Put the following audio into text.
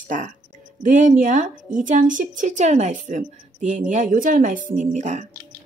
느헤미야 2장 17절 말씀, 느헤미야 요절 말씀입니다.